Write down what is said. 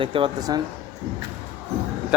দেখতে পাচ্ছেন।